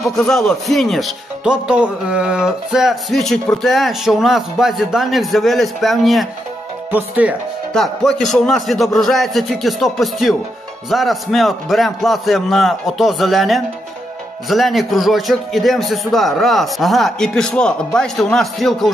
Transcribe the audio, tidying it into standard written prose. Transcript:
Показало фініш. Тобто це свідчить про те, що у нас в базі даних з'явились певні пости. Так, поки що у нас відображається тільки 100 постів. Зараз ми от беремо, клацаємо на ото зелене, зелений кружочок і дивимося сюди. Раз. Ага, і пішло. От бачите, у нас стрілка.